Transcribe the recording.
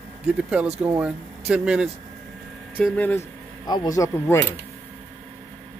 Get the pellets going. 10 minutes. 10 minutes, I was up and running.